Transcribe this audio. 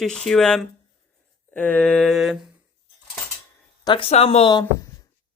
Czyściłem. Tak samo.